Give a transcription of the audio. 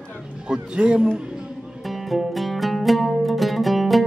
Ko jeemu.